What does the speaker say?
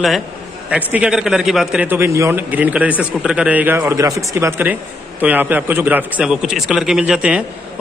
है। XP के अगर कलर की बात करें तो भी neon green colour इस स्कूटर का रहेगा। और ग्राफिक्स की बात करें तो यहाँ पे आपको जो ग्राफिक्स है वो कुछ इस कलर के मिल जाते हैं।